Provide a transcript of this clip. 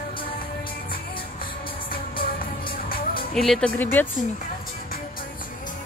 Или это гребец у них?